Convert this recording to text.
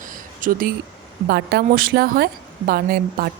যদি বাটা মশলা হয়, মানে বাটা।